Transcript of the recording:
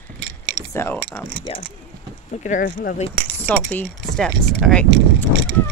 So, yeah. Look at her lovely salty steps. All right.